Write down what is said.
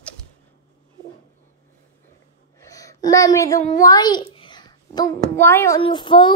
Mummy, the white on your phone.